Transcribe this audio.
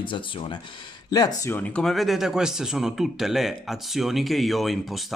Le azioni, come vedete, queste sono tutte le azioni che io ho impostato.